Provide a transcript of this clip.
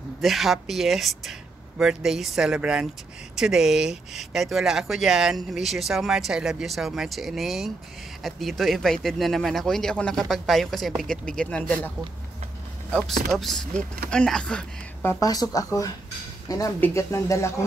The happiest birthday celebrant today. Kahit wala ako dyan, miss you so much. I love you so much, Ining. At dito, invited na naman ako. Hindi ako nakapagpayong kasi bigat-bigat ng dala ko. Oops, oops. Dito na ako. Papasok ako. Yan ang bigat ng dala ko.